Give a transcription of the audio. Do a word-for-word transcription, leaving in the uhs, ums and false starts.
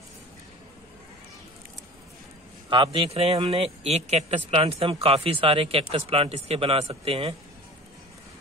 आप देख रहे हैं हमने एक कैक्टस प्लांट से हम काफ़ी सारे कैक्टस प्लांट इसके बना सकते हैं।